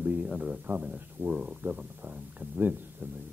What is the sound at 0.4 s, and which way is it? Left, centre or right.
Speech, right.